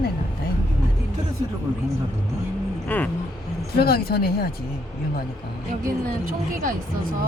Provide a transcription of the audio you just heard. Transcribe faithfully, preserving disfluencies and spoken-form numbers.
테레스를 검사도. 응. 들어가기 전에 해야지 위험하니까. 여기는 총기가 있어서.